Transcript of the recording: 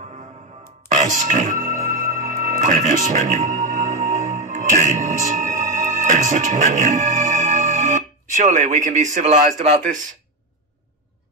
ASCII. Previous menu. Games. Exit menu. Surely we can be civilized about this.